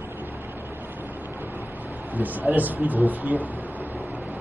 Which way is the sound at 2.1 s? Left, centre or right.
Right.